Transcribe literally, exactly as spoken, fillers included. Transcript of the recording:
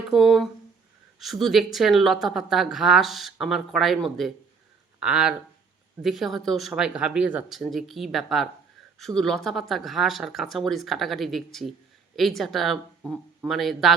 আলাইকুম। শুধু দেখছেন লতা পাতা ঘাস আমার কড়াইয়ের মধ্যে, আর দেখে হয়তো সবাই ঘাবড়িয়ে যাচ্ছেন যে কি ব্যাপার, শুধু লতা পাতা ঘাস আর কাঁচামরিচ কাটাকাটি দেখছি। এই যে একটা মানে দাগ।